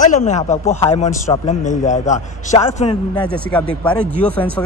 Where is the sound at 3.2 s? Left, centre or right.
Centre.